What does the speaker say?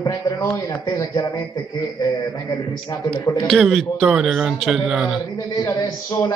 Riprendere noi in attesa chiaramente che venga ripristinato il collegamento. Che vittoria Cancellara! Rivedere adesso.